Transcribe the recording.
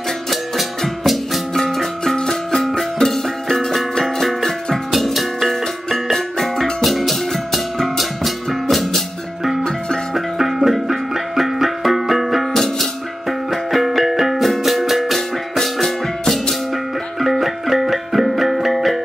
(no speech)